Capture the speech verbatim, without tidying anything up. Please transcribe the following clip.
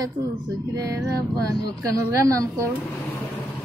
సుఖిలేదబ్బా అని ఒక్కనురుగా అనుకోరు.